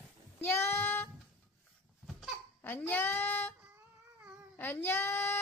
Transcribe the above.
안녕. 안녕. 안녕.